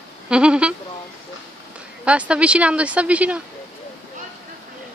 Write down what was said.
Ah, sta avvicinando, si sta avvicinando.